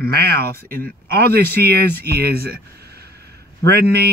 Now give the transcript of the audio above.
Mouth, and all this is is Redmi.